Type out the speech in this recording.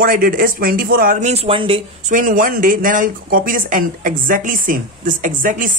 What I did is 24 hour means one day. So in one day, then I'll copy this and exactly same, this exactly.